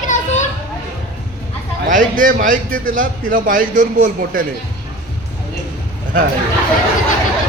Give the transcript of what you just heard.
Mic दे, mic दे तिला. तिला mic देऊन बोल मोठ्याने.